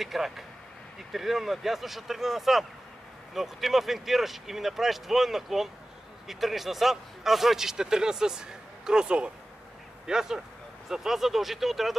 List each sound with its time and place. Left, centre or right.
0.0 s a man's voice: centre